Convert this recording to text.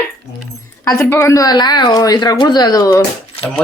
10 ರೂಪಾಯಿ ಒಂದು ಅಲ್ಲ, ಇದ್ರಾಗ ಉಳ್ದು ಅದು.